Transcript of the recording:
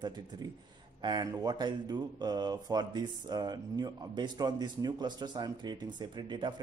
33. And what I'll do for this based on these new clusters, I am creating separate data frame.